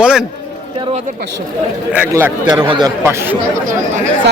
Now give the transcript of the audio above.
বলেন। 13,500। 1,13,500।